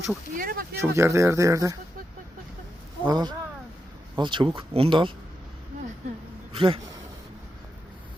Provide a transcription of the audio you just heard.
Çabuk. Yere bak, yere Çabuk yerde yerde yerde. Bak bak bak bak. Al al. Al çabuk. Onu da al. Üfle.